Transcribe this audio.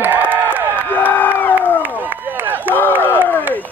Yeah!